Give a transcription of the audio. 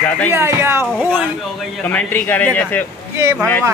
ज़्यादा कमेंट्री करें जैसे ये।